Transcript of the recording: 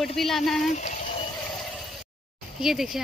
भी लाना है। ये देखिए।